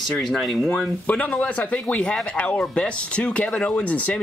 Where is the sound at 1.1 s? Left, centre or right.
Centre.